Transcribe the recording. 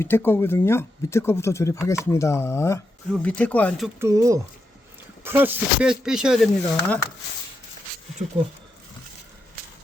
밑에 거거든요. 밑에 거부터 조립하겠습니다. 그리고 밑에 거 안쪽도 플라스틱 빼셔야 됩니다. 이쪽 거.